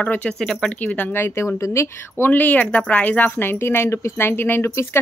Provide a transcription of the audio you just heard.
వచ్చేసేటప్పటికి ఈ విధంగా అయితే ఉంటుంది. Only at the price of 99 rupees. 99 రూపీస్కి.